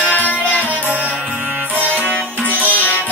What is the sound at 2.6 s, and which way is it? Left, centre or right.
Music, left.